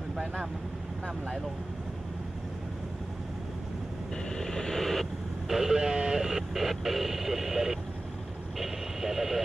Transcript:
ขึ้นไปน้ำมันไหลลง